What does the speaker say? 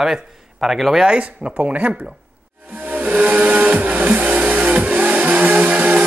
Vez. Para que lo veáis, os pongo un ejemplo.